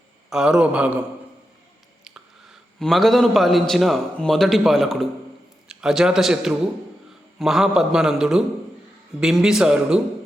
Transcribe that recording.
ఆరో భాగం. మగధను పాలించిన మొదటి పాలకుడు అజాతశత్రువు, మహాపద్మనందుడు, బింబిసారుడు.